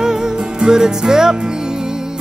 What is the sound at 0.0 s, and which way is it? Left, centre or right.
Music, centre.